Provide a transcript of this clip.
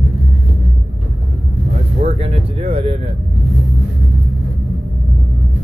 Well, it's working it to do it, isn't it?